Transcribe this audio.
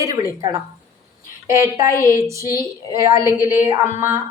വിളിക്കണം. ഏട്ടാ, ഏച്ചി, അല്ലെങ്കിൽ അമ്മ.